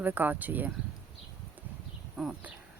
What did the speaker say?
Викачує. От.